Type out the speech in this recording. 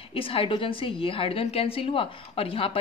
इस हाइड्रोजन से ये हाइड्रोजन कैंसिल हुआ और यहाँ पर।